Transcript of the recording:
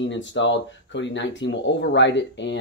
installed, Kodi 19 will overwrite it and